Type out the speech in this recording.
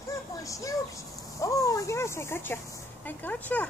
Good boy, Snoops. Oh, yes, I got you. I got you.